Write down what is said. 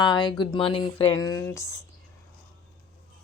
Hi, good morning friends.